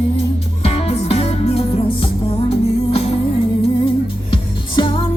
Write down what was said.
Bezwiednie wrastamy.